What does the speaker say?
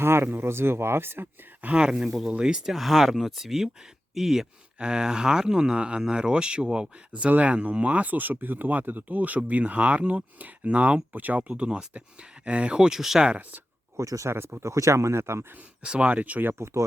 Гарно розвивався, гарне було листя, гарно цвів і гарно нарощував зелену масу, щоб підготувати до того, щоб він гарно нам почав плодоносити. Хочу ще раз повторити, хоча мене там сварять, що я повторюю.